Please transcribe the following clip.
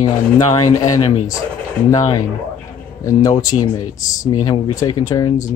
On 9 enemies. 9. And no teammates. Me and him will be taking turns.